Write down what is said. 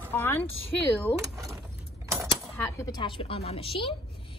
Onto the hat hoop attachment on my machine.